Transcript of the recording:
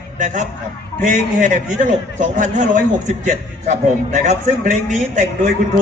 นะครับ เพลงแห่ผีตลก 2567 ครับผม นะครับ ซึ่งเพลงนี้แต่งโดยคุณครู